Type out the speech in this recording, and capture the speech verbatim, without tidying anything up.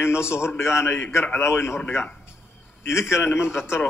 Noo soo hordhigaan ay gar cadaawayna hordhigaan, idinkana niman khatar.